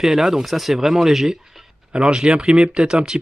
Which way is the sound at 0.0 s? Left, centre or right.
Centre.